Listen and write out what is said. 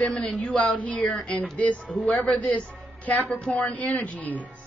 Feminine, you out here, and this, whoever this Capricorn energy is.